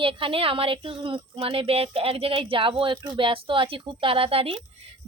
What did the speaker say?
এখানে আমার একটু মানে এক জায়গায় যাব, একটু ব্যস্ত আছি, খুব তাড়াতাড়ি।